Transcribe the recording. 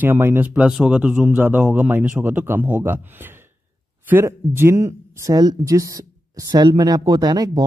या minus, plus होगा तो जूम ज़्यादा होगा, माइनस होगा तो कम होगा। फिर जिस सेल मैंने आपको बताया ना एक।